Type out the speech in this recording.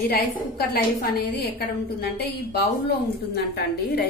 ఈ rice cooker life అనేది ఎక్కడ ఉంటుందంటే ఈ బౌల్లో ఉంటుందంట అండి.